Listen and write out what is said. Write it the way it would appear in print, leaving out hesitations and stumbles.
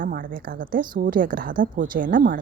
ಮಾಡಬೇಕಾಗತ್ತೆ. ಸೂರ್ಯಗ್ರಹದ ಪೂಜೆಯನ್ನು.